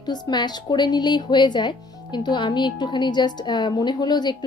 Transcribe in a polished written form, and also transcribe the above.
একটু স্ম্যাশ করে নিলেই হয়ে যায়, কিন্তু আমি একটুখানি জাস্ট মনে হলো যে একটু।